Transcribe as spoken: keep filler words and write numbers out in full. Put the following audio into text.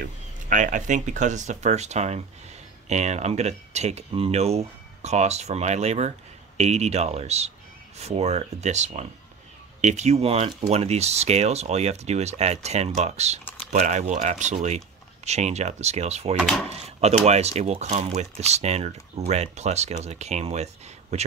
I, I think because it's the first time, and I'm gonna take no cost for my labor, eighty dollars for this one. If you want one of these scales, all you have to do is add ten bucks, but I will absolutely change out the scales for you. Otherwise, it will come with the standard red plus scales that it came with, which